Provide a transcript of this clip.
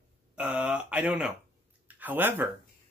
I don't know. However,